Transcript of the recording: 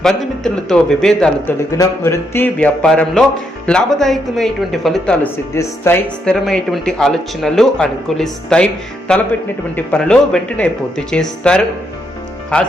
బంధుమిత్రులతో విభేదాలు తొలగిన. వృత్తి వ్యాపారంలో లాభదాయకమైనటువంటి ఫలితాలు సిద్ధిస్తాయి. స్థిరమైనటువంటి ఆలోచనలు అనుకూలిస్తాయి. తలపెట్టినటువంటి పనులు వెంటనే పూర్తి చేస్తారు.